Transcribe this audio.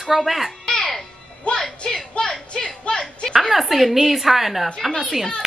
Scroll back. And 1, 2, 1, 2, 1, 2. I'm not seeing knees high enough. I'm not seeing.